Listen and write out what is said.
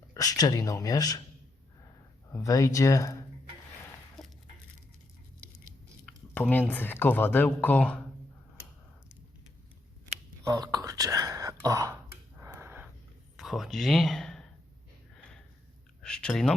Szczelinomierz wejdzie pomiędzy kowadełko. O kurczę, o, wchodzi.